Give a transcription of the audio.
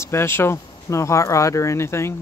Special, no hot rod or anything.